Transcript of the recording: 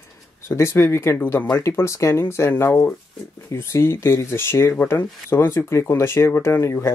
So this way we can do the multiple scannings, and now you see there is a share button. So once you click on the share button, you have